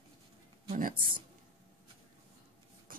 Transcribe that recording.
when it's